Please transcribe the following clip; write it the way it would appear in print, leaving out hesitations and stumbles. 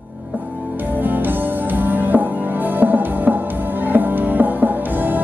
(no speech)